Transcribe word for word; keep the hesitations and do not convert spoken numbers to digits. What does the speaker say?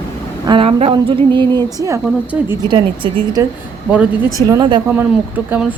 আর আমরা অঞ্জলি নিয়ে নিয়েছি, এখন হচ্ছে ওই দিদিটা নিচ্ছে। দিদিটা বড় দিদি ছিল না, দেখো আমার মুখটা কেমন।